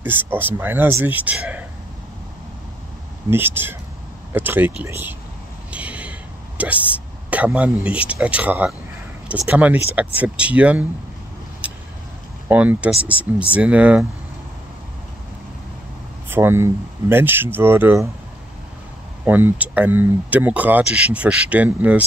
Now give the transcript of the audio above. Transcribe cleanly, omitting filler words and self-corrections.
Ist aus meiner Sicht nicht erträglich. Das kann man nicht ertragen. Das kann man nicht akzeptieren. Und das ist im Sinne von Menschenwürde und einem demokratischen Verständnis.